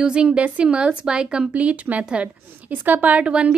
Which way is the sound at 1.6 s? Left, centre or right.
Right.